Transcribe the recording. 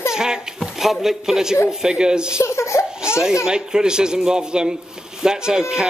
Attack public political figures, say, make criticism of them, that's okay.